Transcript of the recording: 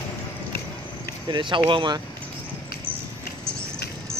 Cái này sâu hơn mà.